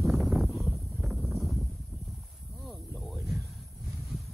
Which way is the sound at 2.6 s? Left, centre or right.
Centre.